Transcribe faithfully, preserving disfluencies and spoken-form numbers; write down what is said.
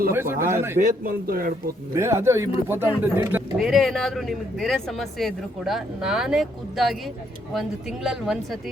ಬೇತ್ మంతో ఏడిపోతుంది. అదే ఇప్పుడు పోతా ఉంటే దీంట్లో. ಬೇರೆ ಏನಾದರೂ ನಿಮಗೆ ಬೇರೆ ಸಮಸ್ಯೆ ಇದ್ರೂ ಕೂಡ ನಾನೇ ಖುದ್ದಾಗಿ ಒಂದು ತಿಂಗಳಲ್ಲಿ ಒಂದ್ಸತಿ.